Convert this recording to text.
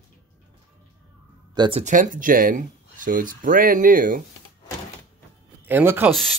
That's a 10th gen, so it's brand new. And look how